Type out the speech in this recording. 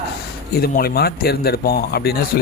இது மூலிமா தேர்ந்தெடுப்போம் அப்படின்னு சொல்லி.